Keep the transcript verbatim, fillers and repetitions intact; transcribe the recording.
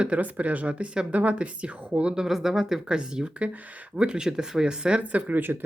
Розпоряджатися, обдавати всіх холодом, роздавати вказівки, виключити своє серце, включити.